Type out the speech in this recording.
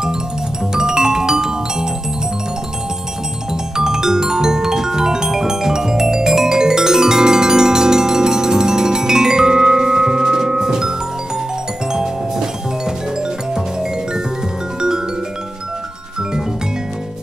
(no speech)